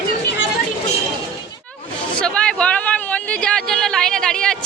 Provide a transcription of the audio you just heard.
সবাই বড় মার মন্দির যাওয়ার জন্য লাইনে দাঁড়িয়ে আছে।